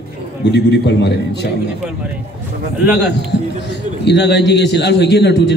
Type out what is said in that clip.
Guddi guddi Palmarin, incha Allah. Laga laga jege sil Alpha, génnal tuuti.